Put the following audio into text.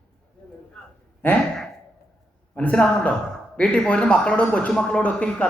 മനസ്സിലാവുന്നുണ്ടോ? വീട്ടിൽ പോയിരുന്ന മക്കളോടും കൊച്ചുമക്കളോടും ഒക്കെ ഈ കഥ.